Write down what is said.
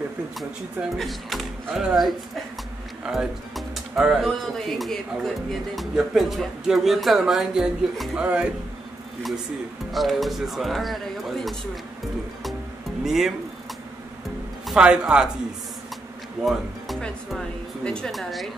You pinch me 3 times. Alright. Alright. Alright. No, you ain't get good. You didn't. You pinch me. You will tell him I ain't getting you. Alright. You go see. Alright, what's this one? Alright, you pinch me. Name 5 artists. 1. Prince Ronnie. 2. The Trinidad, right?